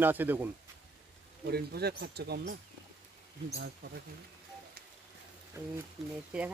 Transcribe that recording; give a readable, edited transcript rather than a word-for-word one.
আছে দেখুন। হরিণ পোষা খরচা কম না, ঘাস পাতা। এই।